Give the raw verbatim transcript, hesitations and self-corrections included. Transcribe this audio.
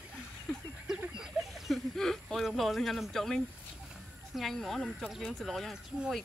អូយបងប្អូនញ៉ាំនំចុកនេះឆ្ងាញ់ហ្មងនំចុកយើងស្លយ៉ាងឈ្ងុយ។